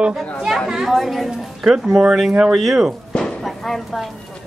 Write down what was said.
Good morning. Good morning. How are you? I'm fine.